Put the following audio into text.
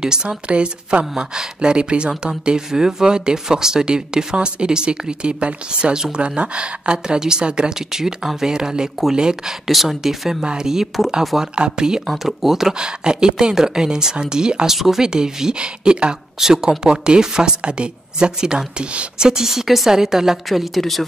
De 113 femmes. La représentante des veuves des forces de défense et de sécurité Balkissa Zoungrana a traduit sa gratitude envers les collègues de son défunt mari pour avoir appris, entre autres, à éteindre un incendie, à sauver des vies et à se comporter face à des accidentés. C'est ici que s'arrête l'actualité de ce